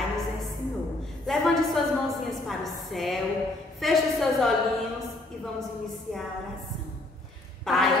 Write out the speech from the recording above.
Nos ensinou. Levante suas mãozinhas para o céu, feche os seus olhinhos e vamos iniciar a oração. Pai.